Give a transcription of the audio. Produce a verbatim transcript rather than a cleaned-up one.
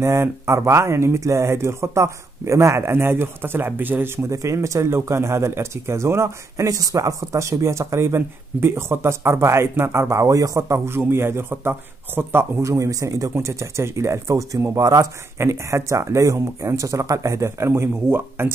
اثنان أربعة، يعني مثل هذه الخطة، مع أن هذه الخطة تلعب بثلاثة مدافعين. مثلا لو كان هذا الارتكاز هنا، يعني تصبح الخطة شبيهة تقريبا بخطة أربعة اثنان أربعة، وهي خطة هجومية. هذه الخطة خطة هجومية، مثلا إذا كنت تحتاج إلى الفوز في مباراة، يعني حتى لا يهمك أن تتلقى الأهداف، المهم هو أن.